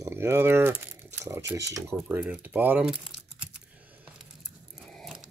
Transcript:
On the other, Cloud Chasers Incorporated at the bottom.